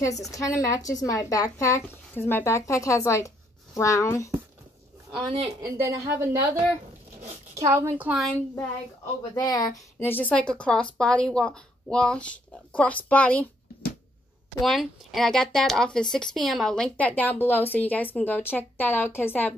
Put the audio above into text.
Because it kind of matches my backpack, because my backpack has like brown on it. And then I have another Calvin Klein bag over there, and it's just like a crossbody one, and I got that off at 6 p.m. I'll link that down below so you guys can go check that out, because they have